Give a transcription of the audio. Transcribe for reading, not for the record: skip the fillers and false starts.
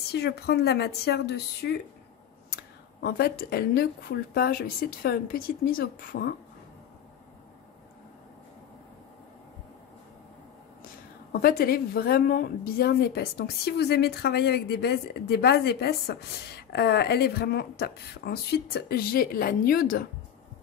Si je prends de la matière dessus, en fait, elle ne coule pas. Je vais essayer de faire une petite mise au point. En fait, elle est vraiment bien épaisse. Donc, si vous aimez travailler avec des bases épaisses, elle est vraiment top. Ensuite, j'ai la Nude.